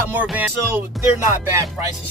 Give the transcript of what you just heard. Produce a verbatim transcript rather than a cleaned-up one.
More Vans, so they're not bad prices.